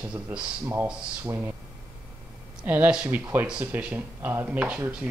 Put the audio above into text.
Of the small swinging, and that should be quite sufficient. Make sure to